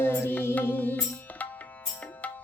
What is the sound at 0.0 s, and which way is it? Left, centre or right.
Music, left.